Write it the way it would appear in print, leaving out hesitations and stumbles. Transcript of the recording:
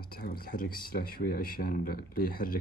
تحاول تحرك السلاح شوي عشان اللي يحرك.